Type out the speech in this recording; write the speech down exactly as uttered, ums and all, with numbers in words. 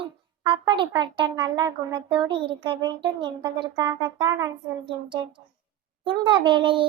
அப்படிப்பட்ட நல்ல குணத்தோடு இருக்க வேண்டும் என்பதற்காகத்தான் நான் சொல்கின்றேன். இந்த வேலையை.